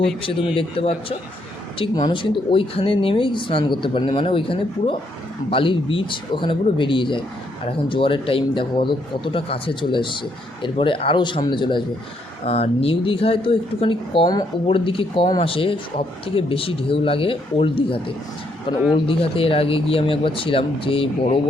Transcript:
হচ্ছে তুমি দেখতে পাচ্ছ। ঠিক মানুষ কিন্তু ওইখানে নেমেই স্নান করতে পারে না, মানে ওইখানে পুরো বালির বিচ ওখানে পুরো বেরিয়ে যায়। আর এখন জোয়ারের টাইম দেখো কতটা কাছে চলে এসছে, এরপরে আরও সামনে চলে আসবে। আর নিউ দীঘায় তো একটুখানি কম, উপরের দিকে কম আসে, সব থেকে বেশি ঢেউ লাগে ওল্ড দীঘাতে। কারণ ওল্ড দীঘাতে এর আগে গিয়ে আমি একবার ছিলাম, যে বড়।